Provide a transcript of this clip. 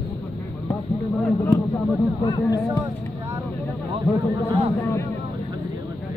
बाकी मेहमानों को भी खुशामदीद कहते हैं। मोहसिन काज़मी साहब।